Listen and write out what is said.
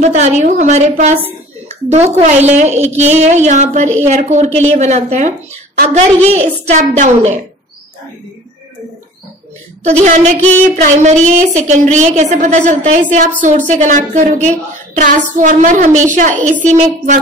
बता रही हूँ, हमारे पास दो कॉइल है, एक ये है यहाँ पर एयर कोर के लिए बनाते हैं। अगर ये स्टेप डाउन है तो ध्यान रखिए ये प्राइमरी है, सेकेंडरी है। कैसे पता चलता है? इसे आप सोर्स से कनेक्ट करोगे। ट्रांसफॉर्मर हमेशा एसी में वर्क।